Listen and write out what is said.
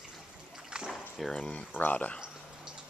Here in Radda.